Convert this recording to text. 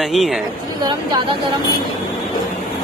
नहीं है। एक्चुअली गरम, ज्यादा गरम नहीं है।